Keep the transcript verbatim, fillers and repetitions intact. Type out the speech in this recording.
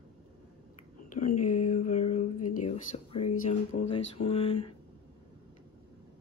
Turn the viral video. So for example, this one.